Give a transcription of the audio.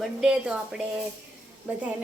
Birthday, તો આપણે બધા.